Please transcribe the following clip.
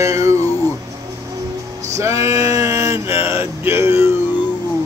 Xanadu.